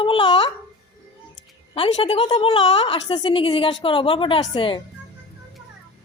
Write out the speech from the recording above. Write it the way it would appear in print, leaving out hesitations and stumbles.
বলো, নানির সাথে কথা বলো। আসতেছে নাকি জিজ্ঞাসা করো, বরপেটা আসছে।